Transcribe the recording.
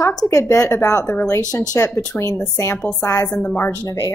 Talked a good bit about the relationship between the sample size and the margin of